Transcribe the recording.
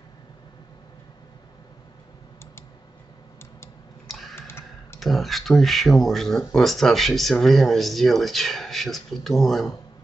Так, что еще можно в оставшееся время сделать? Сейчас подумаем.